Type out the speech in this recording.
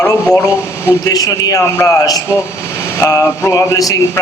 আরও বড় উদ্দেশ্য নিয়ে আমরা আসবো। প্রভা ব্লেসিং।